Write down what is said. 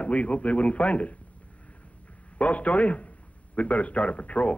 We hope they wouldn't find it. Well, Stoney, we'd better start a patrol.